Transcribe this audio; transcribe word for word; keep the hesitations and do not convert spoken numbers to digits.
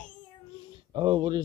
Oh, what is